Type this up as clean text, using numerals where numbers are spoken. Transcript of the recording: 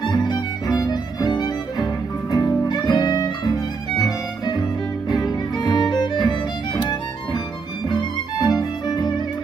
(no speech)